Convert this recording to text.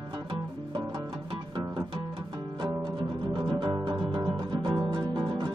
(no speech)